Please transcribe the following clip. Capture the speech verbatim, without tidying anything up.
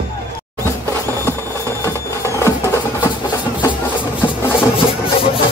(no speech)